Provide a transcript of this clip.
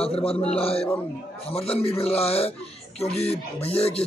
आशीर्वाद मिल रहा है एवं समर्थन भी मिल रहा है, क्योंकि भैया के।